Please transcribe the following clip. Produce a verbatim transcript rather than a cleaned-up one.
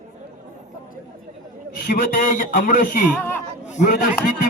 शिवतेज अमडोशी विरुद्ध सिद्धी.